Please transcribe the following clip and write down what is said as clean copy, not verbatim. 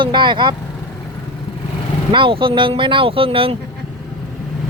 รึ่งได้ครับ เน่าครึ่งหนึ่งไม่เน่าครึ่งหนึ่ง